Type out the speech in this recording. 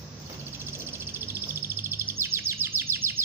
(no speech)